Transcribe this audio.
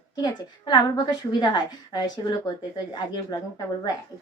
ঠিক আছে? তাহলে আমার পক্ষে সুবিধা হয় সেগুলো করতে। তো আজকের ব্লগিংটা বলবো।